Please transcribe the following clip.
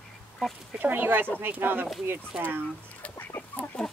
Which one of you guys was making all the weird sounds?